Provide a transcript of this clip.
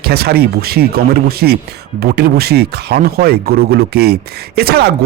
খেসারি ভুসি, গমের ভুসি, বুটের ভুসি খাওয়ানো হয় গরুগুলোকে। এছাড়া।